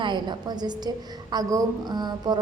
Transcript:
ആയല്ലോ. അപ്പോൾ ജസ്റ്റ് അകവും പുറവും.